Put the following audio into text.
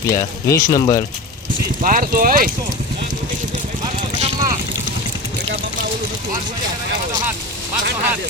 રૂપિયા 20 નંબર. 1200. 1207.